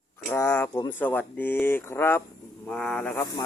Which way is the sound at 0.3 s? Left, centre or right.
Centre.